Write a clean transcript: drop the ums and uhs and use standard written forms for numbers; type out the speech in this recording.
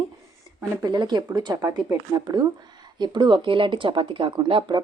మన పిల్లలకి ఎప్పుడు చపాతీ పెట్టినప్పుడు ఎప్పుడు ఒకేలాంటి చపాతీ కాకుండా అప్పుడప్పుడు.